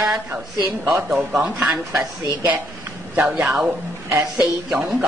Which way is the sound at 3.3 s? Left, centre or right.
Centre.